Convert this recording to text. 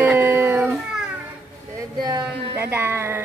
Dadah. Dadah.